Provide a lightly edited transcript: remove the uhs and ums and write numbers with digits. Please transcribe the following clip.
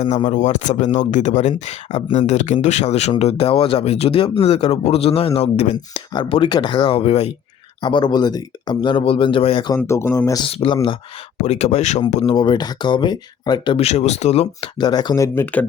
আমার হোয়াটসঅ্যাপে নক দিতে পারেন, আপনাদের কিন্তু সাজেশনটা দেওয়া যাবে। যদি আপনাদের কারো প্রয়োজন হয় নক দিবেন। আর পরীক্ষা ঢাকা হবে ভাই, আবারও বলে দিই, আপনারা বলবেন যে ভাই এখন তো কোনো মেসেজ পেলাম না। পরীক্ষা ভাই সম্পূর্ণভাবে ঢাকা হবে। আর একটা বিষয়বস্তু হলো, যারা এখন অ্যাডমিট কার্ড